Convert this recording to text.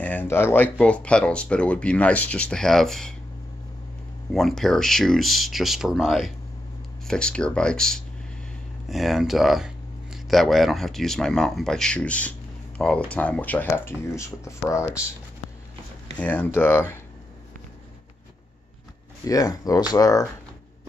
And I like both pedals, but it would be nice just to have one pair of shoes just for my fixed gear bikes. And that way I don't have to use my mountain bike shoes all the time, which I have to use with the Frogs. And yeah, those are